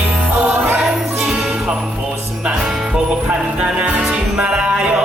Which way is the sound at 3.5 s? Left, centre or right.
Centre.